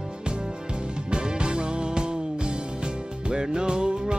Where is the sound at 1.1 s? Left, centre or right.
Right.